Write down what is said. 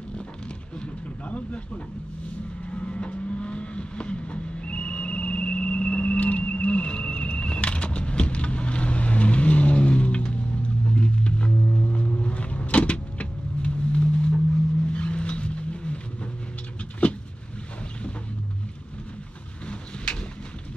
Что, блядь, карданов, блядь, что ли?